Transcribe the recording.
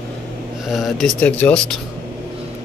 Dist exhaust.